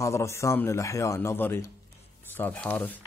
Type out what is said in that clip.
المحاضرة الثامنة الأحياء النظري، أستاذ حارث.